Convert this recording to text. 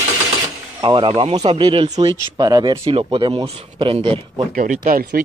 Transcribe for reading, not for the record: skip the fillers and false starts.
Ahora vamos a abrir el switch para ver si lo podemos prender, porque ahorita el switch